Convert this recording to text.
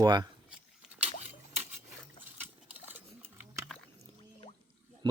ว